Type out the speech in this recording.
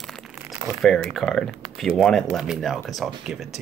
It's a Clefairy card. If you want it, let me know, because I'll give it to